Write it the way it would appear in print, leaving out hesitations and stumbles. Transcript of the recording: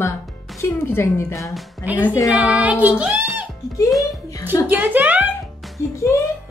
킨 교장입니다. 안녕하세요. 기기! 기기! 김교장! 기기!